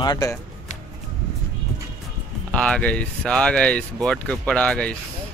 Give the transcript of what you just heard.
Smart है। आ गई, आ गई, इस बोट के ऊपर आ गई।